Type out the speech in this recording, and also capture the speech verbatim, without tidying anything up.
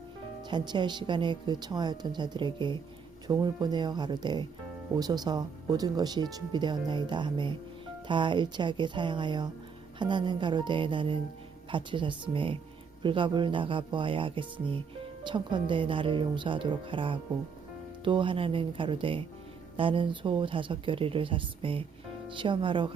잔치할 시간에 그 청하였던 자들에게 종을 보내어 가로되 오소서, 모든 것이 준비되었나이다 하매 다 일치하게 사양하여 하나는 가로되 나는 밭을 샀으매 불갑을 나가 보아야 하겠으니 청컨대 나를 용서하도록 하라 하고, 또 하나는 가로되 나는 소 다섯 겨리를 샀으매 시험하러.